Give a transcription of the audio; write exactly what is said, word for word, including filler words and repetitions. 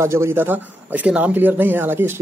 राज्य को जीता था। इसके नाम क्लियर नहीं है हालांकि।